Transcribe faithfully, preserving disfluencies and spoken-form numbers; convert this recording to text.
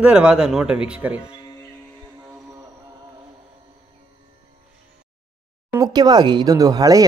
ಸುಂದರವಾದ ನೋಟ ವೀಕ್ಷಕರೇ. ಮುಖ್ಯವಾಗಿ ಇದೊಂದು ಹಳೆಯ.